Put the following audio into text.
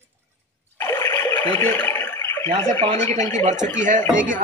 देखिए यहाँ से पानी की टंकी भर चुकी है। देखिए।